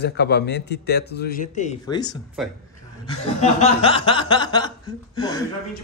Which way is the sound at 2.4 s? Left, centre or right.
Centre.